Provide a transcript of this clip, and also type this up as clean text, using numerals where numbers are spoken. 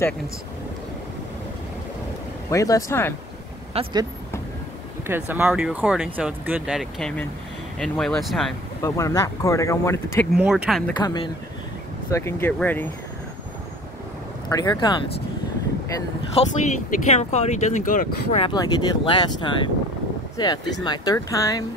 Seconds. Way less time. That's good. Because I'm already recording, so it's good that it came in way less time. But when I'm not recording, I want it to take more time to come in so I can get ready. Alright, here it comes. And hopefully the camera quality doesn't go to crap like it did last time. So yeah, this is my third time.